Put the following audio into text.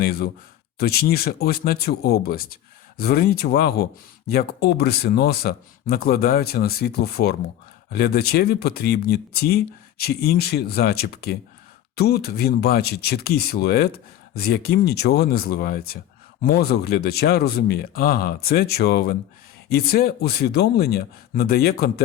Низу, точніше, ось на цю область. Зверніть увагу, як обриси носа накладаються на світлу форму. Глядачеві потрібні ті чи інші зачіпки. Тут він бачить чіткий силует, з яким нічого не зливається. Мозок глядача розуміє, ага, це човен. І це усвідомлення надає контекст.